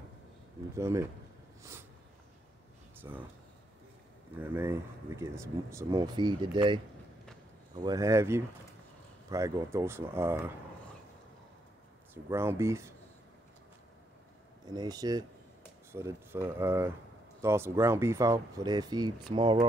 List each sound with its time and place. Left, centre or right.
0.7 s speech: centre
1.6 s snort: centre
3.0 s speech: centre
4.4 s speech: centre
12.1 s speech: centre
14.7 s speech: centre